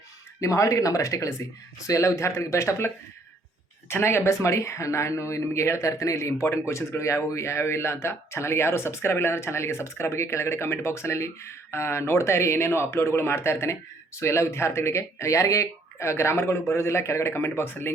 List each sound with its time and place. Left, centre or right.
0.3 s speech: left